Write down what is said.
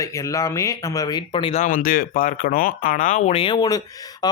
எல்லாமே நம்ம வெயிட் பண்ணி தான் வந்து பார்க்கணும். ஆனால் ஒன்றே ஒன்று.